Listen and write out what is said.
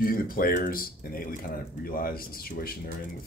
Do you think the players innately kind of realize the situation they're in with